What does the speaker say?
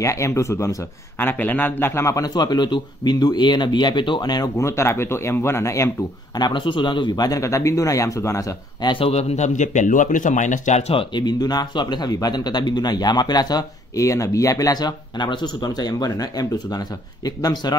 M2 શોધવાનું છે. આના પહેલાના દાખલામાં આપણને શું આપેલું હતું? બિંદુ એ અને બી આપ્યો હતો અને એનો ગુણોત્તર આપ્યો હતો M1 અને M2. અને આપણે શું શોધવાનું હતું? વિભાજન કરતા બિંદુના યામ શોધવાના છે. અહીંયા સૌ પ્રથમ જે પહેલું આપેલું છે -4 6, એ બિંદુના શું આપેલા છે? વિભાજન કરતા બિંદુના યામ આપેલા છે, એ અને બી આપેલા છે. અને આપણે શું શોધવાનું છે? M1 અને M2 શોધવાના છે. એકદમ સરળ.